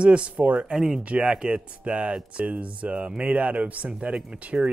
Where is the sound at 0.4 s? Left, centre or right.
Right.